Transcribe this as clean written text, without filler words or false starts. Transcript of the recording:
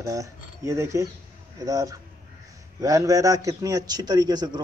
ये देखिए इधर वैन वेरा कितनी अच्छी तरीके से ग्रो।